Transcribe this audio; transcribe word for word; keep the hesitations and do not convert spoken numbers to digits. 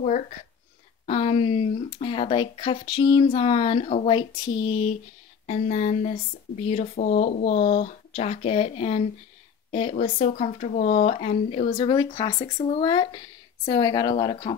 Work. Um, I had like cuff jeans on, a white tee, and then this beautiful wool jacket, and it was so comfortable, and it was a really classic silhouette, so I got a lot of compliments.